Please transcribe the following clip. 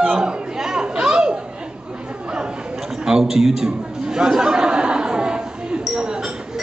Cool? Out to you too.